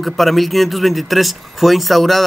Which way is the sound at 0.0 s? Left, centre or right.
Centre.